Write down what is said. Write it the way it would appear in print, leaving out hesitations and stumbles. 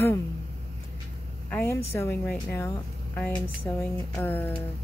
I am sewing right now. I am sewing a